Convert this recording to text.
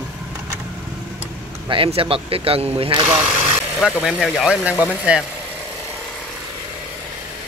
Và em sẽ bật cái cần 12V. Các bác cùng em theo dõi, em đang bơm bánh xe.